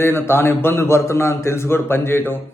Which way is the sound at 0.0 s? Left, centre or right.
Left.